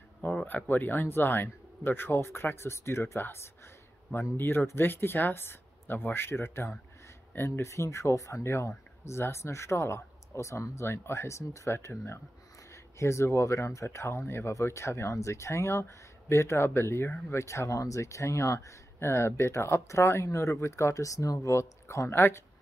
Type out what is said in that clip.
Well, ekj woa die eent sajen, daut schauft krakjt soo aus du daut west. Wan die daut wichtich es, dan woascht du daut doonen. Un de Fient schauft vondoag sest nich dolla, aus om sien Ehes twei to moaken. Hia soo woa wie dan vetalen äwa, woo kjenn wie onse Kjinja bäta belieren, woo kjenn wie onse Kjinja bäta opptrakjen no daut Wuat Gottes no, waut kaun ekj